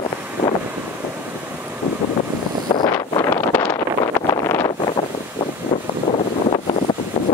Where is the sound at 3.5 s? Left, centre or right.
Left.